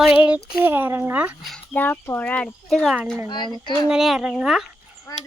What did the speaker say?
പുഴയിലേക്ക് ഇറങ്ങാം. ഇതാ പുഴ അടുത്ത് കാണുന്നുണ്ട്. നമുക്ക് ഇങ്ങനെ ഇറങ്ങാം.